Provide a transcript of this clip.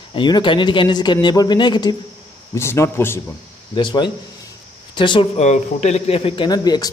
And you know, kinetic energy can never be negative, which is not possible. That's why threshold photoelectric effect cannot be